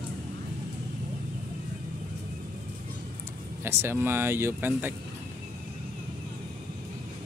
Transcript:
SMA Yupentek.